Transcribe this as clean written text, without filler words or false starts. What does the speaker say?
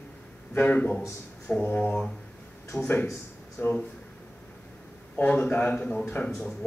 variables for two phase. So all the diagonal terms of